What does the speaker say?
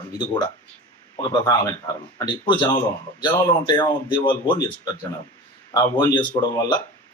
ఇది కూడా ఒక ప్రధానమైన కారణం. అంటే ఇప్పుడు జనంలో ఉండడం, జనంలో ఉంటే ఏమవుద్ది, వాళ్ళు ఓన్ చేసుకుంటారు జనాలు. ఆ ఓన్ చేసుకోవడం వల్ల.